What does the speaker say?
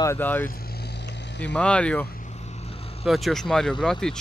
David i Mario. Doći još Mario bratić.